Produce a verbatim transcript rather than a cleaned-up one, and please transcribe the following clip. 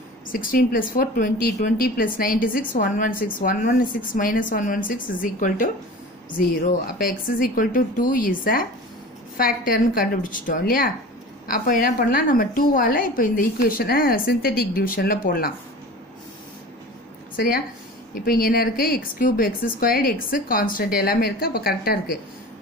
Sixteen plus four twenty, twenty plus ninety six one one six, one one six minus one one six is equal to zero. அப்போ x is equal to two is a ஃபேக்டர்னு கண்டுபிடிச்சிட்டோம் இல்லையா? அப்போ என்ன பண்ணலாம்? நம்ம டூவால் இப்போ இந்த ஈக்குவேஷனை சிந்தட்டிக் டிவிஷனில் போடலாம், சரியா? இப்போ இங்கே என்ன இருக்குது? X cube, x squared, x constant எல்லாமே இருக்குது. அப்போ கரெக்டாக இருக்குது.